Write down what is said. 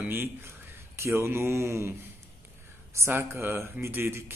Mim que eu não, saca, me dediquei.